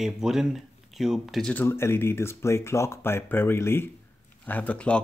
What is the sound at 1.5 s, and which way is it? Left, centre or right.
Speech, left.